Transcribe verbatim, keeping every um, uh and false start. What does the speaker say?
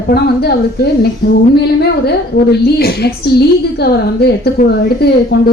படம் வந்து அவருக்கு நெ- உண்மையிலுமே ஒரு ஒரு லீக், நெக்ஸ்ட் லீகுக்கு அவரை வந்து எடுத்து கொ- எடுத்து கொண்டு.